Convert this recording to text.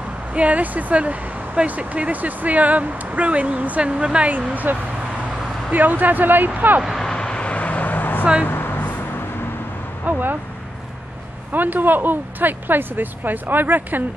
Yeah, this is basically this is the ruins and remains of the old Adelaide pub. So, oh well. I wonder what will take place of this place. I reckon